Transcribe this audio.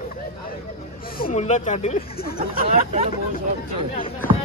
Mulla Chandi.